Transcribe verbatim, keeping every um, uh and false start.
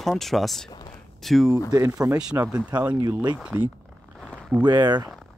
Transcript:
Contrast to the information I've been telling you lately, where